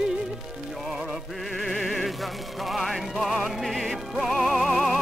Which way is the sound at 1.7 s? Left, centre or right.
Centre.